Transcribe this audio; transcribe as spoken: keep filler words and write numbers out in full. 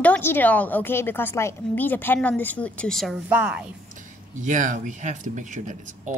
Don't eat it all, okay? Because like we depend on this food to survive. Yeah, we have to make sure that it's all.